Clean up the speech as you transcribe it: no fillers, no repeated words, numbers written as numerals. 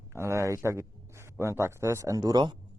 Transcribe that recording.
Ale i tak powiem tak, to jest enduro.